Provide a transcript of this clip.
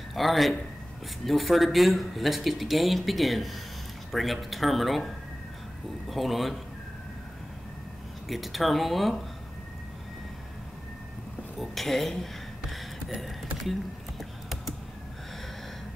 Alright, no further ado, let's get the game begin. Bring up the terminal. Hold on. Get the terminal up. Okay.